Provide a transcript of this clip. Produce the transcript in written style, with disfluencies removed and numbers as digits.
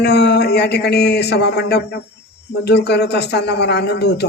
या ठिकाणी सभामंडप मंजूर करत असताना मला आनंद होतो.